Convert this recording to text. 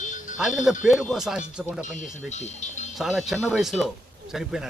ఆ విధంగా పేరు కోసం ఆశించకుండా పనిచేసిన వ్యక్తి చాలా చిన్న వయసులో చనిపోయినాడు.